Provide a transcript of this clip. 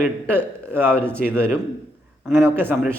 ഇട്ട് അവർ ചെയ്തു തരും. അങ്ങനെയൊക്കെ.